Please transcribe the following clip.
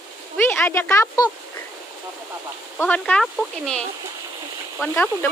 Wih, ada kapuk. Kapuk apa? Pohon kapuk ini. Pohon kapuk.